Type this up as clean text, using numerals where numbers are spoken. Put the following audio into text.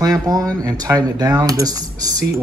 Clamp on and tighten it down. This seat